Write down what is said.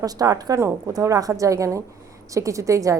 পাশটা আটকানো, কোথাও রাখার জায়গা নেই, সে কিছুতেই যায়।